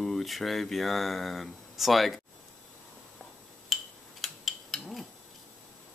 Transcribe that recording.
Très bien. It's like.